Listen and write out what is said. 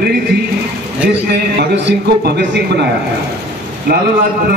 थी जिसने भगत सिंह को भगत सिंह बनाया। लाला लाजपत।